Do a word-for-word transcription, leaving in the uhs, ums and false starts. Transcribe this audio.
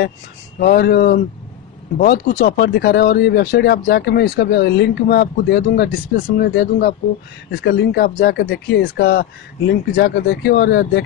और बहुत कुछ ऑफर दिखा रहा है। और ये वेबसाइट आप जाके मैं इसका लिंक मैं आपको दे दूंगा, डिस्क्रिप्शन में दे दूंगा आपको इसका लिंक, आप जाके देखिए, इसका लिंक जाकर देखिए और देख।